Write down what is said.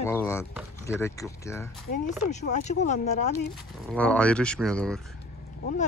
Vallahi gerek yok ya. En iyisi mi şu açık olanları alayım. Vallahi ayrışmıyor da bak. Onlar.